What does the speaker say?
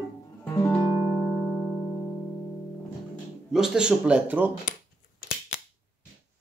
Lo stesso plettro.